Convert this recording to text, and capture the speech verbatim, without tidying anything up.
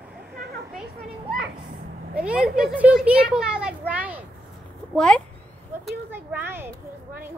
That's not how base running works. It is with two people. Guy like Ryan. What? What if he was like Ryan? He was running.